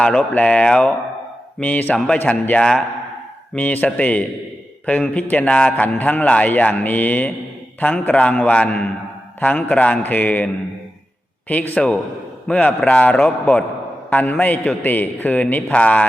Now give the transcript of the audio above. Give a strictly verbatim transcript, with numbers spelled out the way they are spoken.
ารภแล้ว มีสัมปชัญญะ มีสติ พึงพิจารณาขันธ์ทั้งหลายอย่างนี้ ทั้งกลางวัน ทั้งกลางคืน ภิกษุเมื่อปรารภบทอันไม่จุติคือนิพพาน